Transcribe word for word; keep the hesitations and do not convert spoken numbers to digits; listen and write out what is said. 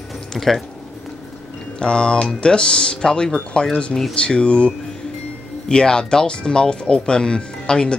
Okay. Um, this probably requires me to, yeah, douse the mouth open, I mean,